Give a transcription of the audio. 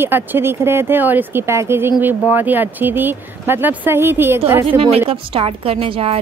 अच्छे दिख रहे थे और इसकी पैकेजिंग भी बहुत ही अच्छी थी, मतलब सही थी एक तरह से। तो अभी मैं मेकअप स्टार्ट करने जा।